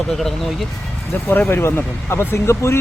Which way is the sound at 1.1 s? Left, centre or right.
Left.